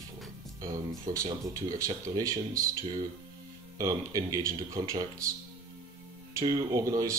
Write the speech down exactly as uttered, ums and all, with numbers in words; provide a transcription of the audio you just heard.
For. Um, for example, to accept donations, to um, engage into contracts, to organize.